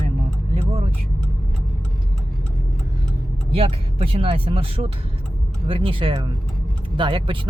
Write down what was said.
Ліворуч. Як починається маршрут? Верніше, да, як починається.